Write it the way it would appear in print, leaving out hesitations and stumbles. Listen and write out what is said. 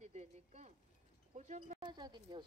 되니까 고전적인 요소.